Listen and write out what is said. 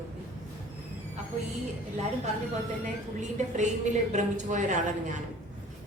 അപ്പോൾ ഈ എല്ലാവരും പറഞ്ഞ പോലെ തന്നെ പുള്ളീന്റെ ഫ്രെയിമിൽ ഭ്രമിച്ചു പോയ ഒരാളാണ് ഞാനും.